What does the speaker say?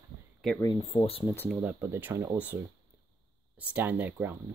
get reinforcements and all that, but they're trying to also stand their ground.